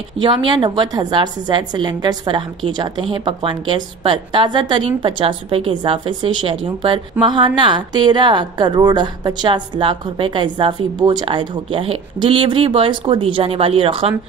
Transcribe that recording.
यौमिया 90,000 से ज़्यादा सिलेंडर्स फराहम किए जाते हैं। पकवान गैस पर ताज़ा तरीन 50 रुपए के इजाफे से शहरियों पर महाना 13 करोड़ 50 लाख रुपए का इजाफी बोझ आयद हो गया है। डिलीवरी बॉयज को दी जाने वाली रकम।